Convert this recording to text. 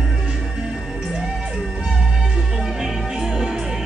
(no speech)